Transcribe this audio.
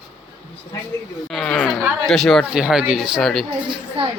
कशी वाटते हळदीची साडी?